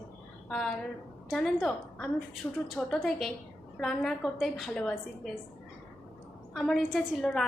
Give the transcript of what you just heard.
আর জানেন তো, আমি ছোটো থেকেই রান্না করতেই ভালোবাসি বেশ। আমার ইচ্ছা ছিল।